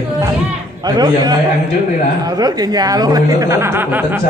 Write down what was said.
Bây giờ mê ăn trước đi đã. Rớt về nhà luôn. Nuôi lớn lớn chút là tính sau.